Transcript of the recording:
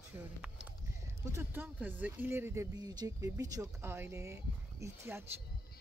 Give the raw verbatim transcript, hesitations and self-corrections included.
Açıyorum. Bu tuttuğum pazı ileride büyüyecek ve birçok aileye ihtiyaç.